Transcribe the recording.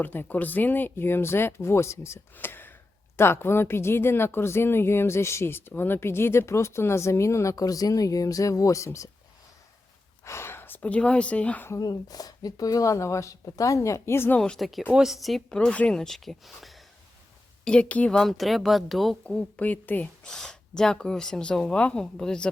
Корзини UMZ 80. Так, воно підійде на корзину UMZ 6. Воно підійде просто на заміну на корзину UMZ 80. Сподіваюся, я відповіла на ваші питання. І знову ж таки, ось ці пружиночки, які вам треба докупити. Дякую всім за увагу. Будуть